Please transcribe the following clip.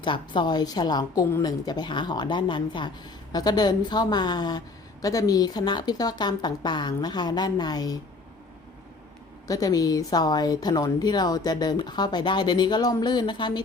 กับซอยฉลองกรุง1จะไปหาหอด้านนั้นค่ะ แล้วก็เดินเข้ามาก็จะมีคณะวิศวกรรมต่างๆนะคะ ด้านใน ก็จะมีซอยถนนที่เราจะเดินเข้าไปได้ เดี๋ยวนี้ก็ร่มรื่นนะคะมี